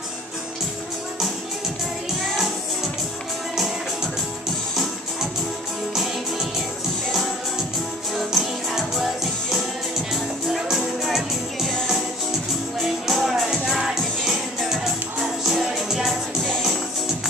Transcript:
Don't wanna be anybody else. You made me insecure, told me I wasn't good enough. But who are you to judge when you're a diamond in the rough? I'm sure you got some things.